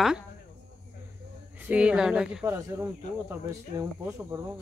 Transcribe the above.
Sí, la verdad. Aquí para hacer un tubo, tal vez de un pozo, perdón.